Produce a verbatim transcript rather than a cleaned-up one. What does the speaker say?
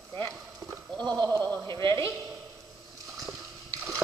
That. Oh, you ready?